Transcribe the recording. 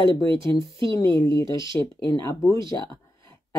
Celebrating female leadership in Abuja.